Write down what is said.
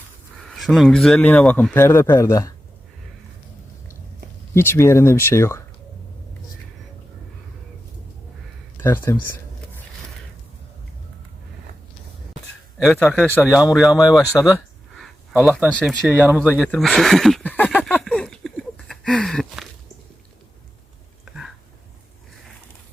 Şunun güzelliğine bakın. Perde perde. Hiçbir yerinde bir şey yok. Tertemiz. Evet arkadaşlar, yağmur yağmaya başladı. Allah'tan şemsiyeyi yanımıza getirmişiz.